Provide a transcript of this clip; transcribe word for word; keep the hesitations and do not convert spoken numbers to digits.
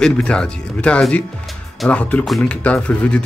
إيه البتاعه دي؟ البتاعه دي أنا هحط لكم ال link بتاعها في الفيديو.